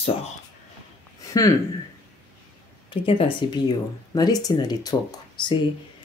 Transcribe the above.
E get as e be o. Na this thing I dey talk say.